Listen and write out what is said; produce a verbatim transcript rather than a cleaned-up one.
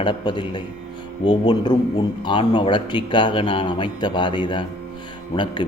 நடப்பதில்லை. ஒவ்வொன்றும் உன் ஆன்ம வளர்ச்சிக்காக நான் அமைத்த பாதைதான். உனக்கு.